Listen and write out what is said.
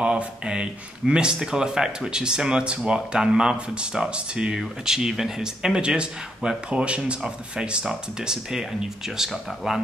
Of a mystical effect, which is similar to what Dan Mountford starts to achieve in his images, where portions of the face start to disappear and you've just got that